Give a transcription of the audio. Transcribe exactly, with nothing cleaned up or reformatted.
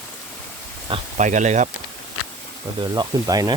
อ่ะไปกันเลยครับ ก็เดินเลาะขึ้นไปนะ